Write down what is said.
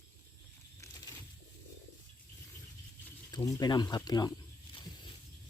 ถมไปนำครับพี่น้อง